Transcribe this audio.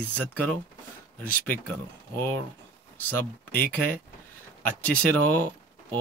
इज्जत करो, रिस्पेक्ट करो और सब एक है, अच्छे से रहो।